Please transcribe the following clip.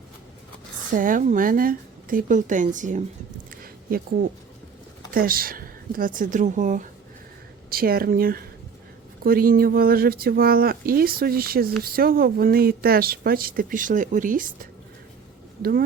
Це в мене тейблтензія, яку теж 22 червня вкорінювала, живцювала. І, судячи з всього, вони теж, бачите, пішли у ріст. Думаю,